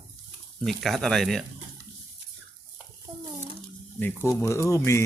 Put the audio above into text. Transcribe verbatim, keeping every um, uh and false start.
มีการ์ดอะไรเนี่ย มีคู่มือเออมี